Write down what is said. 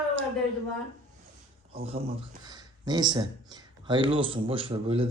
Derdi var. Kalkamadık. Neyse. Hayırlı olsun. Boş ver böyle.